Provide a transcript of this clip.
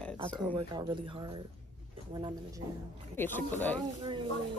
I could work out really hard when I'm in the gym. I'm hungry.